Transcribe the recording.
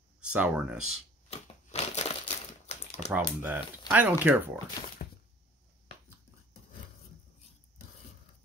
Sourness. A problem that I don't care for.